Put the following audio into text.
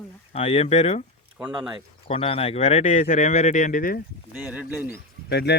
ఏం పేరు? కొండ నాయక్. కొండా నాయక్. వెరైటీ వేసారు, ఏం వెరైటీ అండి ఇది? Red line. Red line.